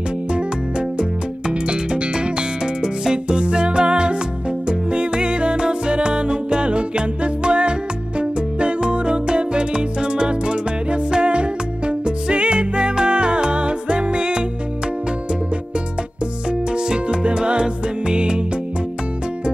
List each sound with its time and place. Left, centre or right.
0.3 s music: right
16.4 s music: right